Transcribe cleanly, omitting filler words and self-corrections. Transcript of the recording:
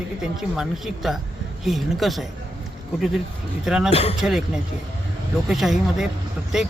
की त्यांची मानसिकता ही हिणकस आहे, कुठेतरी इतरांना तुच्छ लेखण्याची आहे. लोकशाहीमध्ये प्रत्येक.